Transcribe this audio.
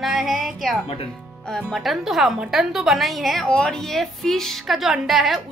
है क्या? Mutton. Mutton तो हाँ, मटन तो बना ही है। और ये फिश का जो अंडा है।